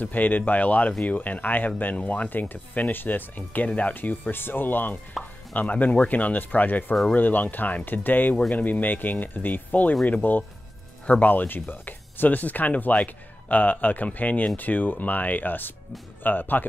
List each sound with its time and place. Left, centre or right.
0.0 s speech: left
3.9 s speech: left